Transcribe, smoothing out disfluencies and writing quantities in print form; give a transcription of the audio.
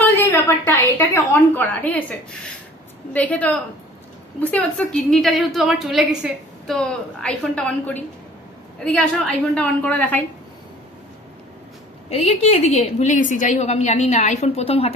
যে ব্যাপারটা, এটাকে অন করা, ঠিক আছে? দেখে তো বুঝতে পারছো কিডনিটা যেহেতু আমার চলে গেছে, তো আইফোনটা অন করি। এদিকে আসো, আইফোনটা অন করা দেখাই। এদিকে কি এদিকে ভুলে গেছি, যাই হোক আমি জানি না, আইফোন প্রথম হাতে।